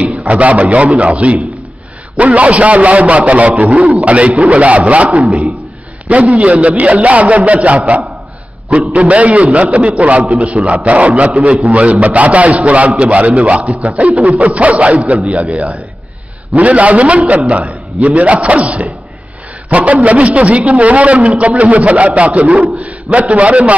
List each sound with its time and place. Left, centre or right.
0.3 s a man's voice: right